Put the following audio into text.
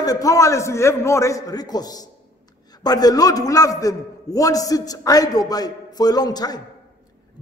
The powerless will have no recourse. But the Lord who loves them won't sit idle by for a long time.